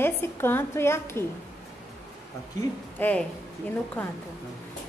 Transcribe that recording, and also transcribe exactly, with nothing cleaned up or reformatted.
Nesse canto e aqui. Aqui? É, e no canto.